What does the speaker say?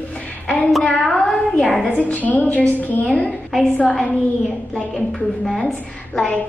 And now, yeah, does it change your skin? I saw any like improvements, like